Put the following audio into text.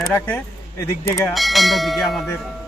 রাখে, এদিক থেকে অন্যদিকে আমাদের।